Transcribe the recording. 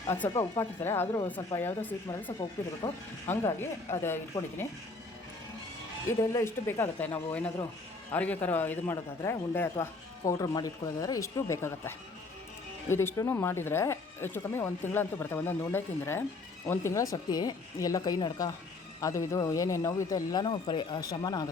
ಅದು ಸ್ವಲ್ಪ ಉಪ್ಪು ಹಾಕಿರ್ತಾರೆ, ಆದರೂ ಸ್ವಲ್ಪ ಯಾವುದೋ ಸ್ವೀಟ್ ಮಾಡಿದ್ರೆ ಸ್ವಲ್ಪ ಉಪ್ಪಿರಬೇಕು. ಹಾಗಾಗಿ ಅದು ಇಟ್ಕೊಂಡಿದ್ದೀನಿ. ಇದೆಲ್ಲ ಇಷ್ಟು ಬೇಕಾಗುತ್ತೆ. ನಾವು ಏನಾದರೂ ಆರೋಗ್ಯಕರ ಇದು ಮಾಡೋದಾದರೆ, ಉಂಡೆ ಅಥವಾ ಪೌಡ್ರ್ ಮಾಡಿ ಇಟ್ಕೊಳ್ಳೋದಾದರೆ ಇಷ್ಟು ಬೇಕಾಗುತ್ತೆ. ಇದಿಷ್ಟೂ ಮಾಡಿದರೆ ಹೆಚ್ಚು ಕಮ್ಮಿ ಒಂದು ತಿಂಗಳಂತೂ ಬರುತ್ತೆ. ಒಂದೊಂದು ಉಂಡೆ ತಿಂದರೆ ಒಂದು ತಿಂಗಳ ಶಕ್ತಿ, ಎಲ್ಲ ಕೈ ನಡ್ಕ ಅದು ಇದು ಏನೇನು ನೋವಿದೆ ಎಲ್ಲನೂ ಶಮನ ಆಗುತ್ತೆ.